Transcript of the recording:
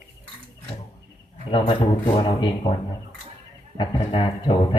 เรามาดูตัวเราเองก่อนครับ อัตนาโจท